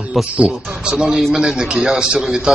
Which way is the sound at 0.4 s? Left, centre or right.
Centre.